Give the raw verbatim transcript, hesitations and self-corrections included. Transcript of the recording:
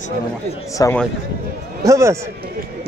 السلام عليكم. لاباس.